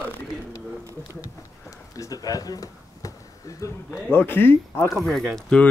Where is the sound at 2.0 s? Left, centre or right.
Left.